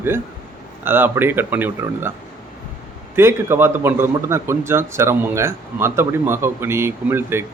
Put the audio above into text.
அதை அப்படியே கட் பண்ணி விட்டுற வேண்டியதுதான். தேக்கு கவாத்து பண்ணுறது மட்டும்தான் கொஞ்சம் சிரமங்க. மற்றபடி மகோகனி, குமிழ் தேக்கு.